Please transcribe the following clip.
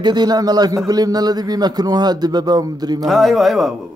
قدي نعمة، لكن قول لي من الذي بيمكنوها الدببة ومدري ما. أيوه.